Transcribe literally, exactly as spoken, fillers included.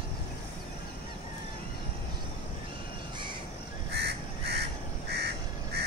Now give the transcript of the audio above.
(no speech)